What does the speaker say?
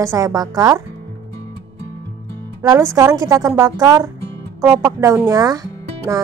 Saya bakar. Lalu sekarang kita akan bakar kelopak daunnya. Nah,